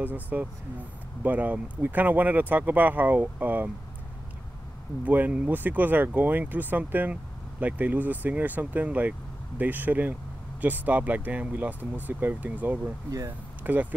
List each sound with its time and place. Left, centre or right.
0.0 s speech: right
5.0 s speech: right